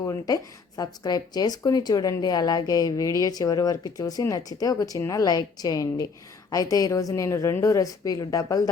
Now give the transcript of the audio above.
ఉంటే సబ్స్క్రైబ్ చేసుకుని చూడండి. అలాగే ఈ వీడియో చివరి వరకు చూసి నచ్చితే ఒక చిన్న లైక్ చేయండి. అయితే ఈరోజు నేను రెండు రెసిపీలు డబల్.